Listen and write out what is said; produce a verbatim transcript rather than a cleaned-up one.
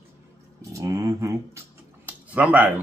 Mm-hmm. Somebody.